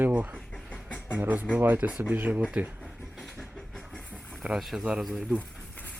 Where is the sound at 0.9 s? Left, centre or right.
Left.